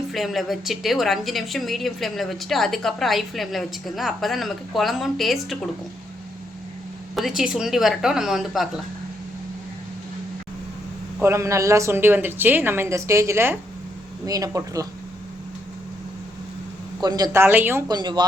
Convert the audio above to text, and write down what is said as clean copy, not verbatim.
ஃப்ளேமில் வச்சுட்டு ஒரு 5 நிமிஷம் மீடியம் ஃப்ளேமில் வச்சுட்டு அதுக்கப்புறம் ஹை ஃப்ளேமில் வச்சுக்கோங்க. அப்போ தான் நமக்கு குழம்பும் டேஸ்ட்டு கொடுக்கும். கொதிச்சு சுண்டி வரட்டும், நம்ம வந்து பார்க்கலாம். குழம்பு நல்லா சுண்டி வந்துடுச்சு. நம்ம இந்த ஸ்டேஜில் மீனை போட்டுடலாம். கொஞ்சம் தலையும் கொஞ்சம்.